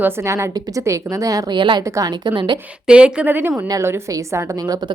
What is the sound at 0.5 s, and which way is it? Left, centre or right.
Speech, right.